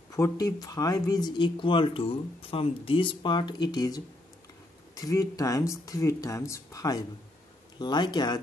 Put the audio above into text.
45 is equal to, from this part it is 3 times 3 times 5, like as.